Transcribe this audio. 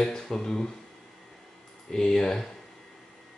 Wo du